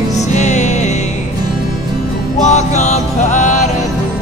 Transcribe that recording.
Walk on part of the